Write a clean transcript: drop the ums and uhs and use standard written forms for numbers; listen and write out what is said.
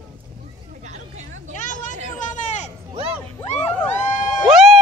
Yeah, Wonder Woman! Woo! Woo!